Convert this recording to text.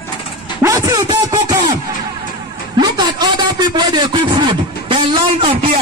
Wetin you take cook am? Look at other people wey dey cook food. Dem line up there.